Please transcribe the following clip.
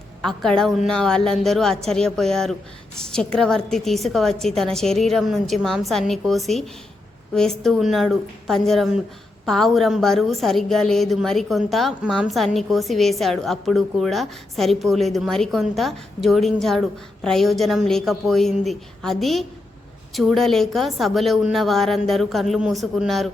అక్కడ ఉన్న వాళ్ళందరూ ఆశ్చర్యపోయారు. చక్రవర్తి తీసుకువచ్చి తన శరీరం నుంచి మాంసాన్ని కోసి వేస్తూ ఉన్నాడు పంజరంలో. పావురం బరువు సరిగ్గా లేదు. మరికొంత మాంసాన్ని కోసి వేశాడు. అప్పుడు కూడా సరిపోలేదు. మరికొంత జోడించాడు. ప్రయోజనం లేకపోయింది. అది చూడలేక సభలో ఉన్న వారందరూ కళ్ళు మూసుకున్నారు.